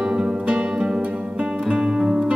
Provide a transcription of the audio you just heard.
(no speech)